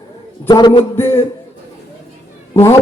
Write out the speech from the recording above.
যার মধ্যে।